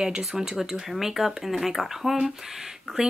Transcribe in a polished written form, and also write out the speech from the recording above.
I just went to go do her makeup and then I got home, cleaned.